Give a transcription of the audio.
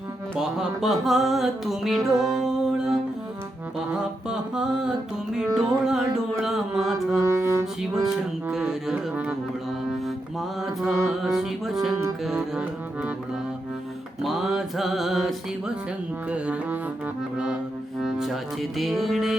पहा पहा तुम्ही डोळा, पहा पहा तुम्ही डोळा डोळा माझा शिवशंकर भोळा, माझा शिवशंकर भोळा, माझा शिवशंकर भोळा. ज्याचे देणे.